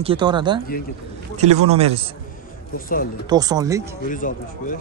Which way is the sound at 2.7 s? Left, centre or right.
Left.